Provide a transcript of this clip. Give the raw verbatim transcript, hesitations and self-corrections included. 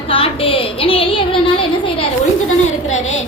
காட்டு. ஏன்னா எலியா இவ்வளவு நாள் என்ன செய்யறாரு? ஒளிஞ்சு தானே இருக்கிறாரு.